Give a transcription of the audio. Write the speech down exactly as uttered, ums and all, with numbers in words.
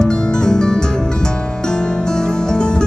(no speech)